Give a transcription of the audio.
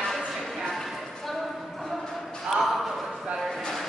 Tamam. All the better.